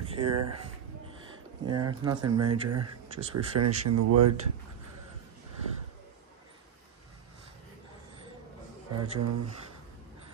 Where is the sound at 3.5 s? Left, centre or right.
Right.